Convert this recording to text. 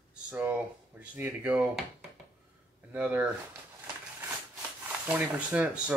So we just need to go another 20%. So